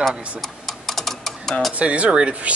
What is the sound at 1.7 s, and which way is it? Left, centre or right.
Speech, right.